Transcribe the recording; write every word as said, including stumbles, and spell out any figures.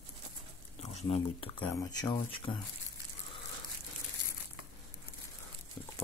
Должна быть такая мочалочка. Как